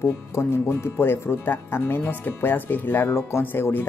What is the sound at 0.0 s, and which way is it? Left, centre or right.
Speech, left.